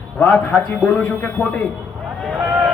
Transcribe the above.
વાત સાચી બોલું છું કે ખોટી?